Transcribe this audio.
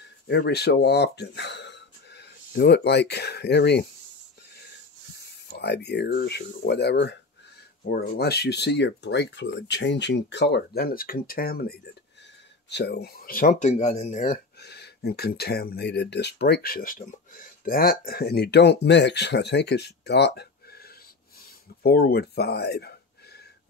Every so often. Do it like every 5 years or whatever. Or unless you see your brake fluid changing color, then it's contaminated. So something got in there and contaminated this brake system. That, and you don't mix, I think it's .4 with 5.